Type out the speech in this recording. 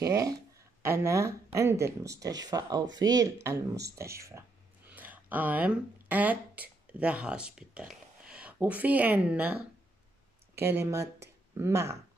Okay، أنا عند المستشفى أو في المستشفى. I'm at the hospital. وفي عنا كلمة مع.